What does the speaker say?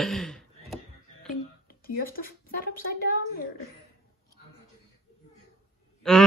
Do you have to flip that upside down or?